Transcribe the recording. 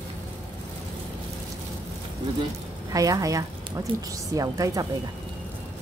呢啲。係啊係啊，我啲豉油雞汁嚟㗎。